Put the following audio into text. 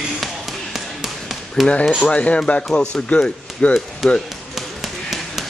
Bring that right hand back closer. Good, good, good.